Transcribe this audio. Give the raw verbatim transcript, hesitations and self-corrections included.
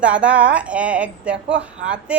দাদা এক দেখো হাতে।